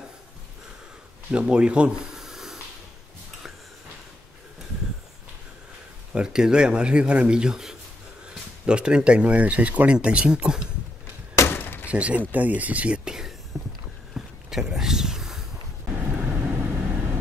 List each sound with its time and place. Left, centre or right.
1.3 s speech: centre
6.1 s speech: centre
11.3 s a sound: left
11.9 s speech: centre
14.1 s a sound: centre
15.9 s vehicle: right